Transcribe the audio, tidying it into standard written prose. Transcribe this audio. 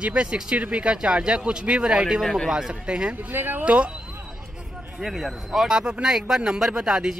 जी पे 60 रुपये का चार्ज है, कुछ भी वैरायटी वो मंगवा सकते हैं। तो 1000। और आप अपना एक बार नंबर बता दीजिए।